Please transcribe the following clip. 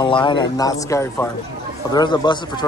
Line at Knott's Scary Farm. But there's the buses for